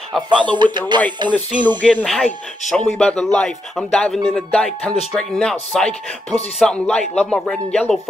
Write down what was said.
I follow with the right on the scene who getting hype. Show me about the life. I'm diving in the dike, time to straighten out, psych. Pussy something light, love my red and yellow.